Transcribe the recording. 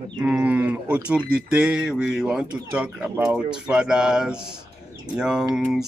Autour du thé, we want to talk about fathers, young.